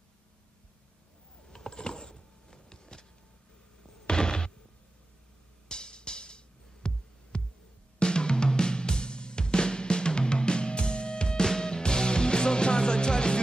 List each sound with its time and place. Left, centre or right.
1.5 s a sound: left
4.1 s slam: left
5.7 s music: left
7.3 s heart sounds: left
8.0 s music: left